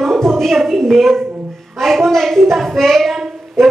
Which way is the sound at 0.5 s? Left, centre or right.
Centre.